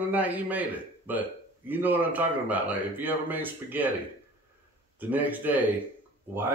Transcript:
The night you made it, but you know what I'm talking about. Like if you ever made spaghetti, the next day, why